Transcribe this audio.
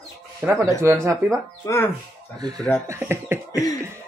Kenapa tidak jualan sapi, Pak? Wah, sapi berat.